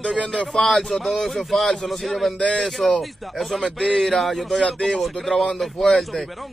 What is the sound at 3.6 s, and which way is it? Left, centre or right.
Speech, left.